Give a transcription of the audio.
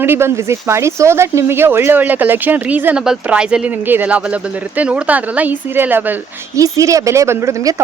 ಅಂಗಡಿ ಬಂದು ವಿಸಿಟ್ ಮಾಡಿ, ಸೊ that ನಿಮಗೆ ಒಳ್ಳೆ ಒಳ್ಳೆ ಕಲೆಕ್ಷನ್ ರೀಸನಬಲ್ ಪ್ರೈಸಲ್ಲಿ ನಿಮಗೆ ಇದೆಲ್ಲ ಅವೈಲಬಲ್ ಇರುತ್ತೆ. ನೋಡ್ತಾ ಇದ್ರಲ್ಲ, ಈ ಸೀರೆಯ ಬೆಲೆ ಬಂದ್ಬಿಟ್ಟು ನಿಮಗೆ.